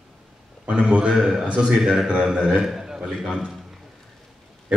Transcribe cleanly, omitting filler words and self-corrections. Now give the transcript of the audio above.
பண்ணும்போது அசோசியேட் டைரக்டராக இருந்தார் வள்ளிகாந்த்.